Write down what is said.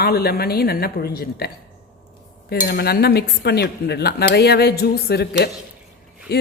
4 லெமனையும் நல்லா புழிஞ்சுட்டேன். இப்போ இதை நம்ம நல்லா மிக்ஸ் பண்ணி விட்டுடலாம். நிறையாவே ஜூஸ் இருக்குது. இது.